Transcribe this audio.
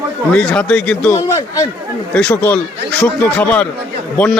নিজ হাতেই কিন্তু এই সকল শুকনো খাবার বন্যা।